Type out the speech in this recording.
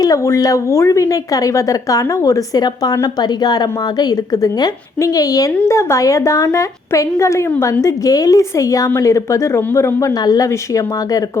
உள்ள ஊழ்வினை கரைவதற்கான ஒரு சிறப்பான பரிகாரமாக இருக்குதுங்க. நீங்கள் எந்த வயதான பெண்களையும் வந்து கேலி செய்யாமல் இருப்பது ரொம்ப ரொம்ப நல்ல விஷயமாக இருக்கும்.